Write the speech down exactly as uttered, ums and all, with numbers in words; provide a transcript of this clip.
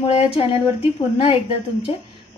या चॅनलवरती पुन्हा एकदा तुमचे.